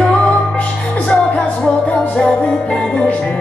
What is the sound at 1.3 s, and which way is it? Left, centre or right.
Music, left.